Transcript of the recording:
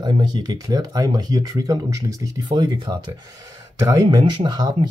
Einmal hier geklärt, einmal hier triggernd und schließlich die Folgekarte. Drei Menschen haben